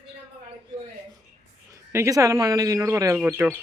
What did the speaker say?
എനിക്ക് സാധനം വാങ്ങണമെങ്കിൽ നിന്നോട് പറയാതെ പറ്റുമോ?